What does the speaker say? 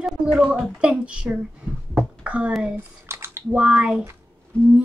A little adventure, 'cause why not?